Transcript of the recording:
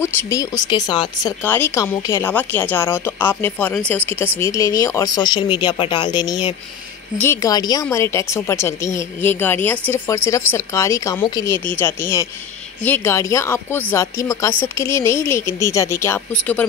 कुछ भी उसके साथ सरकारी कामों के अलावा किया जा रहा हो तो आपने फ़ौरन से उसकी तस्वीर लेनी है और सोशल मीडिया पर डाल देनी है। ये गाड़ियाँ हमारे टैक्सों पर चलती हैं। ये गाड़ियाँ सिर्फ़ और सिर्फ सरकारी कामों के लिए दी जाती हैं। ये गाड़ियाँ आपको ज़ाती मकासद के लिए नहीं ले दी जाती कि आप उसके ऊपर।